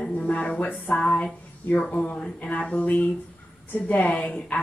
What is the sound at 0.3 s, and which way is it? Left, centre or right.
Speech, left.